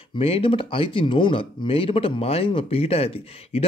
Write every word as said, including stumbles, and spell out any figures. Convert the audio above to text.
මේ ඉඩමට අයිති නොවුනත් මේ ඉඩමට මායිම්ව පිහිටා ඇති ඉඩම්.